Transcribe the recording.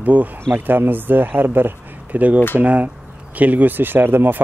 Bu maktabimizda har bir pedagogini kelgusi ishlarida muvaffaq.